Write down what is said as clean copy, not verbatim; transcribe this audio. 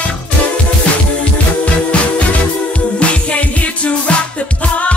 We came here to rock the party.